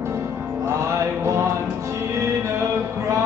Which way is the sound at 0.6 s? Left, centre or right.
Right.